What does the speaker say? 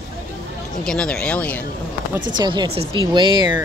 I think another alien. What's it say here? It says, beware.